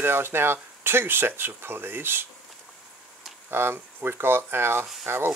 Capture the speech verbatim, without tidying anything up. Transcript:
There is now two sets of pulleys. Um, we've got our, our old